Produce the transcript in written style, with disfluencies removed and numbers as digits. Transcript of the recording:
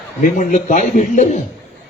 मी म्हणलं, काय भेटलं रे?